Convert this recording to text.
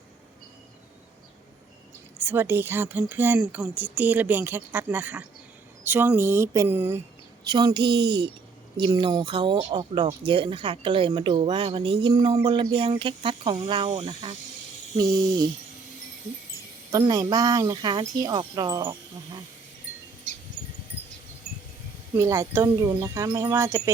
สวัสดีค่ะเพื่อนๆของจีจี้ระเบียงแคคตัสนะคะ ช่วงนี้เป็นช่วงที่ยิมโนเขาออกดอกเยอะนะคะ ก็เลยมาดูว่าวันนี้ยิมโนบนระเบียงแคคตัสของเรานะคะ มี ต้นไหนบ้างนะคะที่ออกดอกนะคะ มีหลายต้นอยู่นะคะ ไม่ว่าจะเป็น